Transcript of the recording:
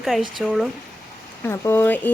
കഴിച്ചോളും. അപ്പോൾ ഈ